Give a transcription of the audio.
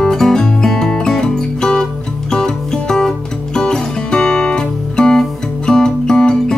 (no speech)